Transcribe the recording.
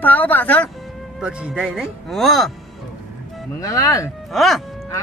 પાવો પાછળ. પગ સીધા નહીં. હો. મંગાલાલ. હા.